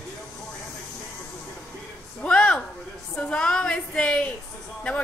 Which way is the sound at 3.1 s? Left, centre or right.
Centre.